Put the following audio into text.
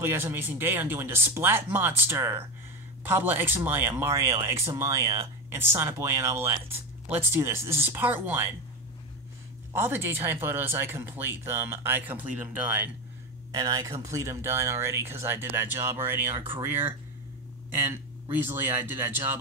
You guys have an amazing day. I'm doing the Splat Monster, Pablo X Maya, Mario X Maya, and Sonic Boy and Omelette. Let's do this. This is part one. All the daytime photos, I complete them. I complete them done. And I complete them done already because I did that job already in our career. And recently I did that job.